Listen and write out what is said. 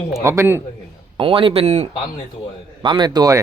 อ๋อเป็น เคยเห็นครับ อ๋ออันนี้เป็น ปั๊มในตัวเลย ปั๊มในตัวเลย